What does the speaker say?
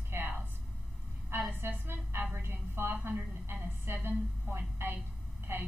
Cows. At assessment, averaging 507.8 kg.